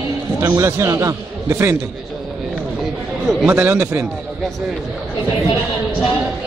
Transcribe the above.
Estrangulación acá, de frente. Mata león de frente.